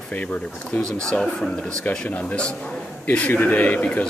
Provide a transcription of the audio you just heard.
Faber to recluse himself from the discussion on this issue today because